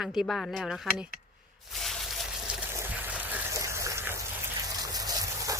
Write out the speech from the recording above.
ที่บ้านแล้วนะคะนี่